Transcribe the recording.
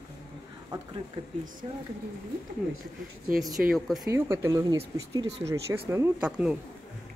Открытка 50 гривен. Ну, такое, если хочется. Есть чаек, кофеек, это мы вниз спустились уже, честно. Ну, так, ну.